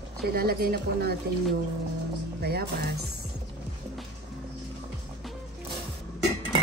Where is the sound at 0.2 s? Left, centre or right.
Right.